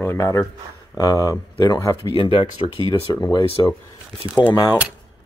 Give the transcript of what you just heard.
Really matter. They don't have to be indexed or keyed a certain way. So if you pull them out,